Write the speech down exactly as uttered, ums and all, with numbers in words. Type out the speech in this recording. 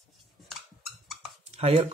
Higher.